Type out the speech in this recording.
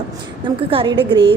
നമുക്ക് കറിയുടെ ഗ്രേവി.